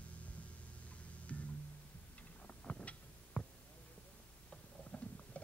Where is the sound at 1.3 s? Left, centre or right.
Left.